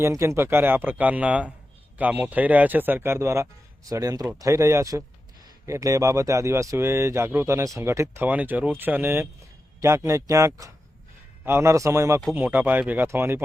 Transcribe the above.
યનકેન પ્રકારે આ પ્રકારના કામો થઈ રહ્યા છે, સરકાર દ્વારા ષડયંત્રો થઈ રહ્યા છે. એટલે એ બાબતે આદિવાસીઓએ જાગૃત અને સંગઠિત થવાની જરૂર છે અને ક્યાંક ને ક્યાંક આવનારા સમયમાં ખૂબ મોટા પાયે ભેગા થવાની પણ.